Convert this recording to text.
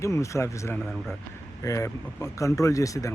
Municipal officer అనేది అనమాట control చేసేది.